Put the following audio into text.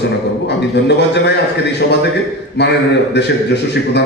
করব। আমি ধন্যবাদ জানাই আজকের এই সভা থেকে মাননীয় দেশের যশস্বী প্রধান।